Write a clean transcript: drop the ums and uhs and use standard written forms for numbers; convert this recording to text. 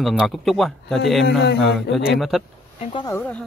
Ngọt ngọt chút chút á, cho chị em nó cho chị em nó thích. Em có thử rồi ha.